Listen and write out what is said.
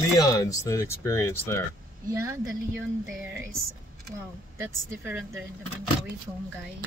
Leon's the experience there. Yeah, the Leon there is, wow, that's different there in the Mandaue Foam, guys.